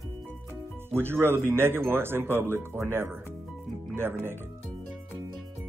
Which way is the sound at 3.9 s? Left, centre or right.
Right.